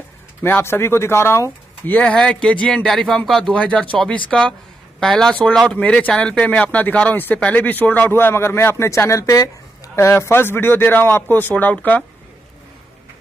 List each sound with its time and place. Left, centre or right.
0.4 s speech: left
2.1 s speech: centre